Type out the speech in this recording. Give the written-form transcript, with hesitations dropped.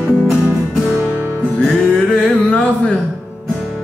'Cause it ain't nothing.